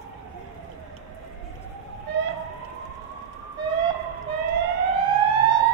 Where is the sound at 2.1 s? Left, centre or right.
Right.